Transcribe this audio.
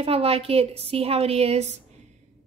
If I like it, see how it is.